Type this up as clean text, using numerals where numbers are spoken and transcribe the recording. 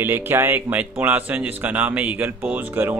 लेके आए एक महत्वपूर्ण आसन जिसका नाम है ईगल पोज, गरुड़।